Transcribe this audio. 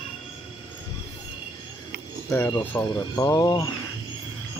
Pero sobre todo,